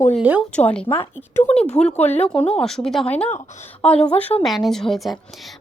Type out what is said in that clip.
করলেও চলে, বা একটুখানি ভুল করলেও কোনো অসুবিধা হয় না, অল ওভার সব ম্যানেজ হয়ে যায়।